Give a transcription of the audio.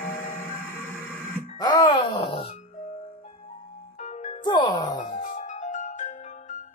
Ah! Fuck!